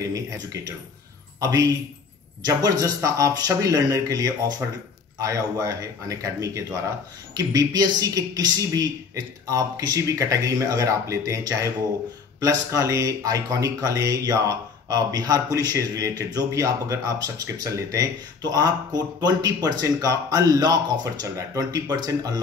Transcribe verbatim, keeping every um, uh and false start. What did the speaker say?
Educator हूँ। अभी जबरदस्त आप सभी लर्नर के लिए ऑफर आया हुआ है अनअकैडमी के द्वारा कि B P S C के किसी भी आप किसी भी कैटेगरी में अगर आप लेते हैं, चाहे वो प्लस का लें, आइकॉनिक का लें या बिहार पुलिस से रिलेटेड जो भी आप अगर आप सब्सक्रिप्शन लेते हैं तो आपको बीस परसेंट का अनलॉक ऑफर चल रहा है, बीस परसेंट।